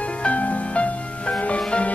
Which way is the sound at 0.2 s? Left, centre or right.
Left.